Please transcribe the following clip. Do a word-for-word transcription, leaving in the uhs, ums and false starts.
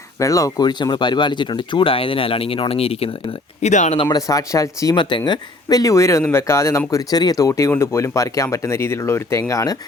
വെള്ളമൊക്കെ ഒഴിച്ച് നമ്മൾ പരിപാലിച്ചിട്ടുണ്ട്. ചൂടായതിനാലാണ് ഇങ്ങനെ ഉണങ്ങിയിരിക്കുന്നത്. ഇതാണ് നമ്മുടെ സാക്ഷാൽ ചീമത്തെങ്ങ്. വലിയ ഉയരമൊന്നും വെക്കാതെ നമുക്കൊരു ചെറിയ തോട്ടി കൊണ്ട് പോലും പറിക്കാൻ പറ്റുന്ന രീതിയിലുള്ള ഒരു തെങ്ങാണ്.